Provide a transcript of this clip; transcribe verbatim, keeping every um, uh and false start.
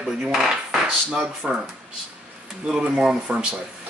But you want it snug, firm. A little bit more on the firm side.